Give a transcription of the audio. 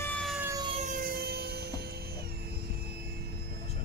(no speech)